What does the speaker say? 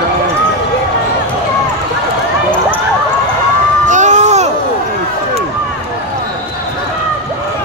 Oh!